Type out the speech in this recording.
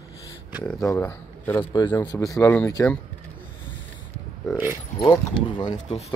Dobra, teraz pojedziemy sobie slalomikiem. O kurwa, nie w tą stronę.